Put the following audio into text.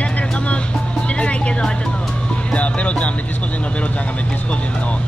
やってるかもしれないけど、ちょっと。じゃあベロちゃん、メキシコ人のベロちゃんがメキシコ人の。